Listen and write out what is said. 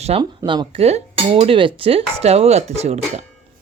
നമുക്ക് മൂടി വെച്ച് സ്റ്റവ് കത്തിച്ച് കൊടുക്കാം.